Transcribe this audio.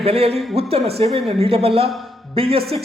ಬೆಲೆಯಲ್ಲಿ ಉತ್ತಮ ಸೇವೆಯನ್ನು ನೀಡಬಲ್ಲ BS6.